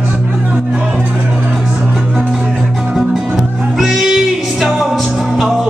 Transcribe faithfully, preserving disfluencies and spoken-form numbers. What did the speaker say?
Please don't.